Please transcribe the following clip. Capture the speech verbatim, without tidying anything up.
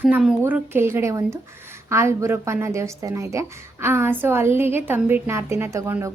ನಮ್ಮ ಊರು ಕೆಳಗಡೆ ಒಂದು ಹಾಲು ಬುರಪ್ಪನ ದೇವಸ್ಥಾನ ಇದೆ. ಸೊ ಅಲ್ಲಿಗೆ ತಂಬಿಟ್ಟಿನ ಆರತಿನ ತೊಗೊಂಡೋಗಿ.